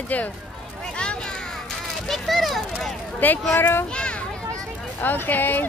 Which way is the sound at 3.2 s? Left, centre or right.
Left.